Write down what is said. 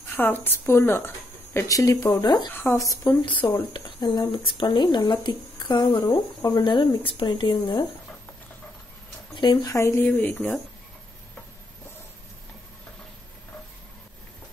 Half spoon red chilli powder, half spoon salt. நல்லா mix பண்ணி நல்லா திக்காக வரும். அவ்வளோ நேரம் மிக்ஸ் பண்ணிகிட்டே இருங்க. ஃப்ளேம் ஹைலியே வைங்க.